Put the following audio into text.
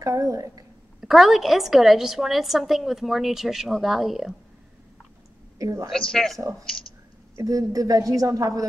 Garlic. Garlic is good. I just wanted something with more nutritional value. That's You're lying to fair. yourself. The veggies on top of